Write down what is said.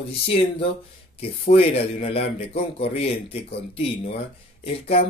Diciendo que fuera de un alambre con corriente continua, el campo